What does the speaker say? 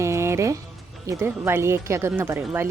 നേരെ ഇത് വലിയക്കകമെന്ന് പറയും.